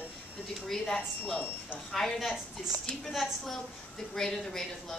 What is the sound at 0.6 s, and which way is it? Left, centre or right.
Speech, centre.